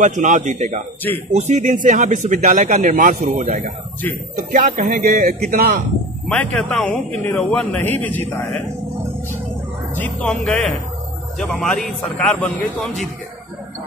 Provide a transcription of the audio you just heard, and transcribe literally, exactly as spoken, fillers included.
चुनाव जीतेगा जी, उसी दिन से यहाँ विश्वविद्यालय का निर्माण शुरू हो जाएगा। जी। तो क्या कहेंगे, कितना? मैं कहता हूं कि निरहुआ नहीं भी जीता है, जीत तो हम गए हैं। जब हमारी सरकार बन गई तो हम जीत गए।